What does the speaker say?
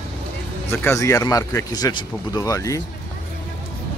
Z okazji jarmarku jakie rzeczy pobudowali.